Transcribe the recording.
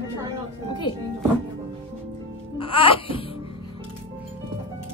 Okay.